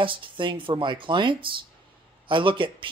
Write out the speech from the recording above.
Best thing for my clients. I look at